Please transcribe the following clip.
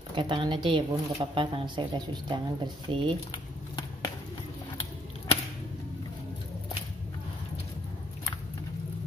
Pakai tangan aja ya bun, gak apa-apa, tangan saya udah cuci tangan bersih.